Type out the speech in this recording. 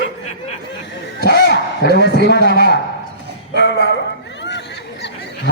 चला. अरे व श्रीमदामा.